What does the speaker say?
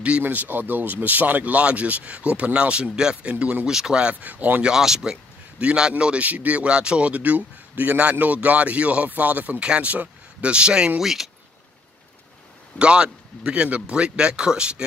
Demons are those Masonic lodges who are pronouncing death and doing witchcraft on your offspring. Do you not know that she did what I told her to do? Do you not know God healed her father from cancer? The same week, God began to break that curse.